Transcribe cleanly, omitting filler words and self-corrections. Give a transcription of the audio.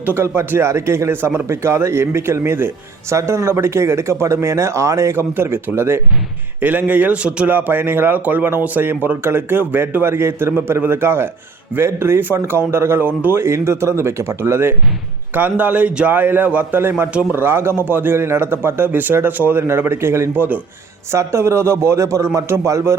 சொத்துக்கள் பற்றிய அறிக்கைகளை சமர்ப்பிக்காத எம்பிக்கள் மீது சட்ட நடவடிக்கை எடுக்கப்படும் என ஆணையகம் தெரிவித்துள்ளது. இலங்கையில் சுற்றுலா பயணிகளால் கொள்வனவு செய்யும் பொருட்களுக்கு வெட் வரியை திரும்பப் பெறுவதற்காக வெட் ரீஃபண்ட் கவுண்டர்கள் ஒன்று இன்று திறந்து வைக்கப்பட்டுள்ளது. கந்தாலை, ஜா-எல, வத்தலை மற்றும் ராகம பகுதிகளில் நடத்தப்பட்ட விசேட சோதனை நடவடிக்கைகளின் போது சட்டவிரோத போதைப்பொருள் மற்றும் பல்வேறு